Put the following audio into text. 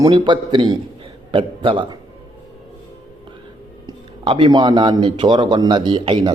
మునిపత్ని పెద్దల అభిమానాన్ని చూరగొన్నది అయిన.